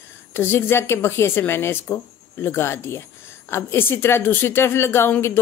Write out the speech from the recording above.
तो ज़िगज़ैग के बखिए से मैंने इसको लगा दिया। अब इसी तरह दूसरी तरफ लगाऊंगी।